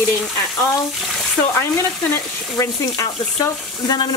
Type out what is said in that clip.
At all. So I'm going to finish rinsing out the soap, then I'm going to